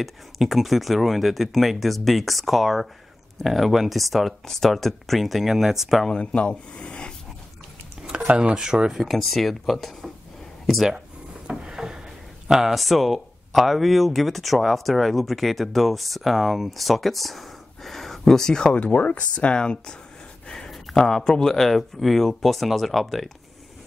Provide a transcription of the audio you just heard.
It completely ruined it. It made this big scar when it started printing, and that's permanent now. I'm not sure if you can see it, but it's there. So I will give it a try after I lubricated those sockets. We'll see how it works, and probably we'll post another update.